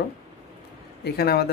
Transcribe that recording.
এখানে আমাদের।